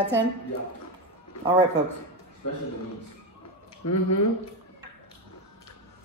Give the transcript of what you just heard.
10? Yeah. All right, folks. Especially the meats. Mm-hmm.